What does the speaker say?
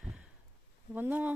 Вона.